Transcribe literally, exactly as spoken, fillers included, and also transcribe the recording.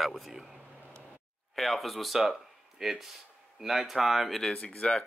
With you. Hey Alphas, what's up? It's nighttime. It is exactly